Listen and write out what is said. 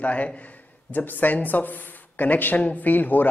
है, जब sense of connection feel हो रहा।